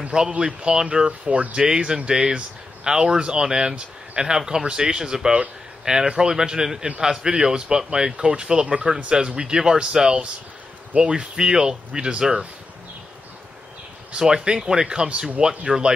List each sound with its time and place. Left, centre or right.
0.3 s speech: right
14.1 s speech: right